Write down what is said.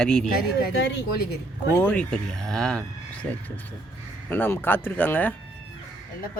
கறி. கறி, கோழிக்கறி. கோழிக்கறியா? சரி சரி சரி. நல்லா காத்திருக்காங்க. எல்லாம்.